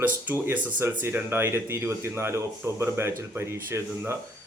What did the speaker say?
+2 SSLC 2024 October ബാച്ചിൽ പരീക്ഷ എഴുതുന്ന.